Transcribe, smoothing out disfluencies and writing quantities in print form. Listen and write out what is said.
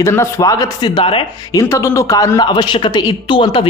ಇದನ್ನ ಸ್ವಾಗತಿಸಿದ್ದಾರೆ. ಇಂಥದ್ದೊಂದು ಕಾನೂನಿನ ಅವಶ್ಯಕತೆ ಇತ್ತು ಅಂತ.